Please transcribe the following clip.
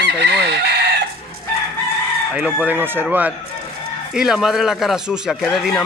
Ahí lo pueden observar. Y la madre de la cara sucia, que es de Dinamita.